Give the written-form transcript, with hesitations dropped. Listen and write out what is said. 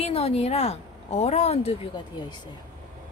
올인원이랑 around view가 되어 있어요.